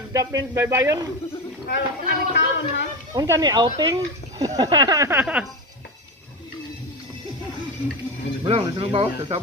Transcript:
Dapin baybayon. Unsa ni outing? Wala, nasunog ba? Sa.